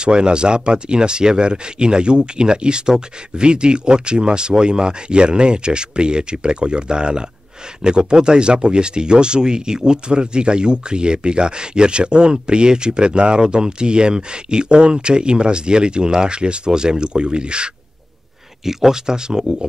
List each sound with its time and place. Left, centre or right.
0.0 s speech: right
18.7 s speech: centre